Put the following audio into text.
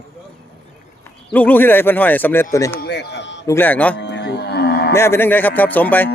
ลูกที่ใดเพิ่นห้อยสำเร็จตัวนี้ ลูกแรกครับ ลูกแรกเนาะ แม่เป็นจังไดครับ ทับสมไป